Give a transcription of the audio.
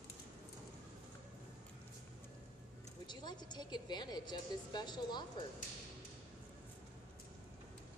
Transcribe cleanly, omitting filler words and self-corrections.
Would you like to take advantage of this special offer?